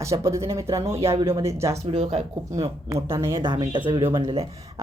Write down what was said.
अशा पद्धतीने मित्रांनो, या व्हिडिओमध्ये जास्त व्हिडिओ काय खूप मोठा नाही आहे, 10 मिनिटाचा व्हिडिओ बनलेला आहे.